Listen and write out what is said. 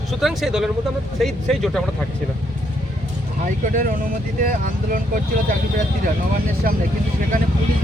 সুতরাং সেই দলের মধ্যে আমরা সেই জোটে আমরা থাকছি না। হাইকোর্টের অনুমতিতে আন্দোলন করছিল চাকরি প্রার্থীরা নবান্নের সামনে, কিন্তু সেখানে পুলিশ।